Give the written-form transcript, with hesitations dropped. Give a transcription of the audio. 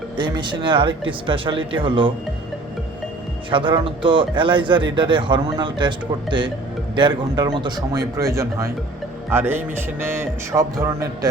এই মেশিনের আরেকটি স্পেশালিটি হলো, সাধারণত এলাইজা রিডারে হরমোনাল টেস্ট করতে 1.5 ঘন্টার মতো সময় প্রয়োজন হয়, আর এই মেশিনে সব ধরনের